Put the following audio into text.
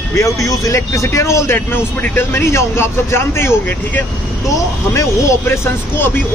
We have to use electricity and all that. मैं उसमें detail में नहीं जाऊंगा, आप सब जानते ही होंगे, ठीक है। तो हमें वो ऑपरेशंस को अभी।